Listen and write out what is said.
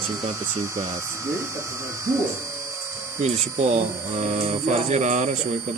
55 Hz. Quindi si può far girare sui